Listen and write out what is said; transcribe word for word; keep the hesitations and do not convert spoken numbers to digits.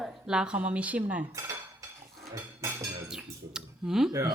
ลาขอมามีชิมหน่อย หืม